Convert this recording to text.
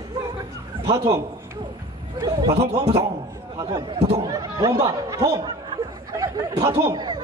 Patom. Patom, patom. Patom. Patom. Bomba. Pom. Patom.